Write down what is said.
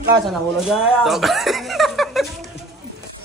Casa na ulo dyan.